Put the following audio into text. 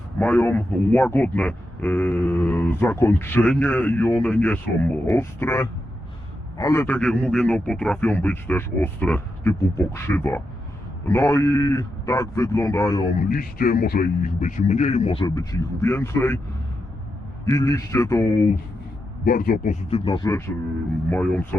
Mają łagodne zakończenie i one nie są ostre, ale tak jak mówię, no potrafią być też ostre, typu pokrzywa. No i tak wyglądają liście, może ich być mniej, może być ich więcej. I liście to bardzo pozytywna rzecz, mająca.